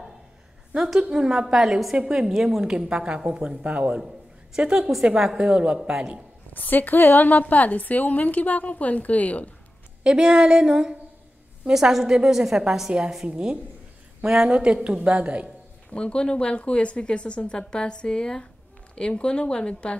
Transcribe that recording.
Nan tout moun m ap pale, ou se premye moun ke m pa ka konprann pawòl ou. Se tankou se pa kreyòl w ap pale. Se kreyòl m ap pale, se ou menm ki pa konprann kreyòl. Ebyen ale non. Mesaj ou te bezwen fè pase a fini. Mwen anote tout bagay. Mwen konnen ou pral kouri esplike Sonsonn sa t pase a. E m konnen ou pral met.